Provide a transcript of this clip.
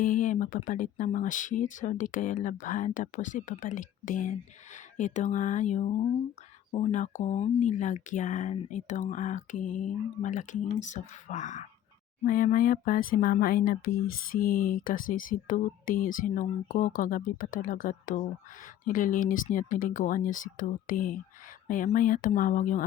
Ay magpapalit ng mga sheets o di kaya labhan tapos ibabalik din. Ito nga yung una kong nilagyan, itong aking malaking sofa. Maya-maya pa si mama ay na-busy kasi si Tuti, sinungko, kagabi pa talaga to. Nililinis niya at niliguan niya si Tuti. Maya-maya tumawag yung